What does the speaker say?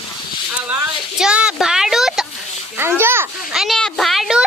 જો આ ભાડું આમ જો, અને આ ભાડું.